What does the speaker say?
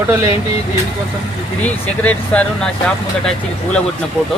ఫోటోలు ఏంటి, దేనికోసం? ఇది సెక్రటరీ సారు నా షాప్ ముందట వచ్చి కూలగొట్టిన ఫోటో.